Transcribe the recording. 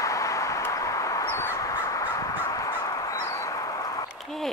Okay,